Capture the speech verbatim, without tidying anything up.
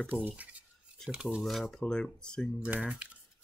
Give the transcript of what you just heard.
Triple, triple uh, pull out thing there.